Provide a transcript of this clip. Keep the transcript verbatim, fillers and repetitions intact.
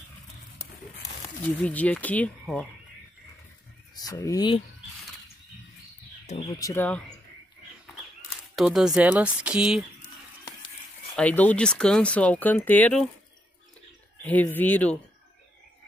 Dividir aqui, ó. Isso aí. Então, eu vou tirar todas elas que... Aí dou descanso ao canteiro. Reviro.